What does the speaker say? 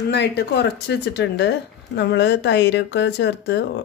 നന്നായിട്ട് കുറച്ച് വെച്ചിട്ടുണ്ട്. നമ്മൾ തൈരൊക്കെ ചേർത്ത്.